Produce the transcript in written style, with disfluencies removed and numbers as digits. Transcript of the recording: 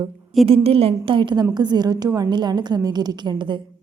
ഇതിന്റെ ലെങ്ത് ആയിട്ട് നമുക്ക് 0 to 1-ലാണ് ക്രമീകരിക്കേണ്ടത്.